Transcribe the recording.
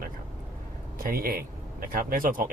นะครับ แค่นี้เองนะครับ ในส่วนของ